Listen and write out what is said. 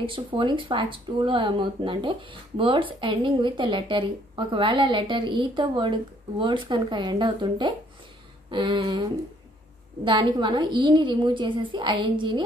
Next phonics facts 2లో ఏమవుతుందంటే words ending with letter E. ఒకవేళ లెటర్ ఈతో వర్డ్స్ కనుక ఎండ్ అవుతుంటే దానికి మనం ఈని రిమూవ్ చేసేసి ఐఎన్జీని